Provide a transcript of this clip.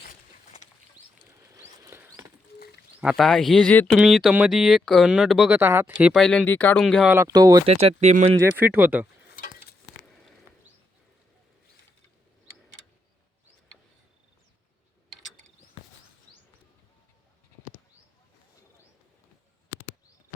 आता हे जे तुम्ही इथं मध्ये एक नट बघत आहात, हे पहिल्यांदा काढून घ्यावा लागतो व त्याच्यात ते म्हणजे फिट होतं.